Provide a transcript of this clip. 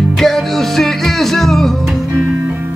Can't you see is you?